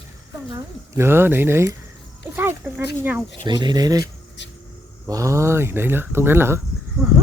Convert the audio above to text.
ตรงนั้น เหรอไหนไหน ไม่ใช่ตรงนั้นเงา ไหนไหนไหนไหนว้ายไหนนะตรงนั้นเหรอ?